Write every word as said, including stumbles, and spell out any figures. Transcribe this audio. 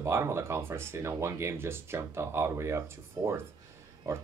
Bottom of the conference, you know, one game just jumped all the way up to fourth or.